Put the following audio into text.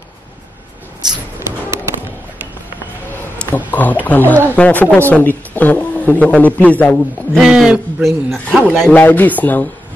Oh God, Grandma. Grandma, focus on the place that would bring now. How will I like this now?